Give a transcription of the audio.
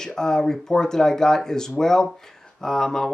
Report that I got as well. I